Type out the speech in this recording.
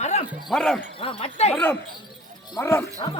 மரம். மரம். மரம். மரம்.